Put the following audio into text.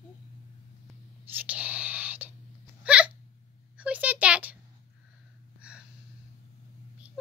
Scared. Huh? Who said that?